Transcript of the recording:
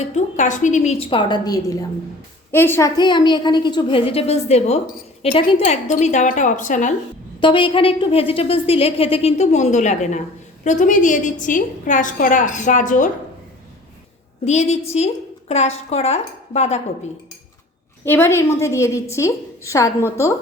একটু কাশ্মীরি মির্চ পাউডার দিয়ে দিলাম। এর সাথে আমি এখানে কিছু ভেজিটেবলস দেব। এটা কিন্তু একদমই দেওয়াটা অপশানাল, তবে এখানে একটু ভেজিটেবলস দিলে খেতে কিন্তু মন্দ লাগে না। প্রথমে দিয়ে দিচ্ছি ক্রাশ করা গাজর, দিয়ে দিচ্ছি ক্রাশ করা বাঁধাকপি। এবার এর মধ্যে দিয়ে দিচ্ছি স্বাদ মতো।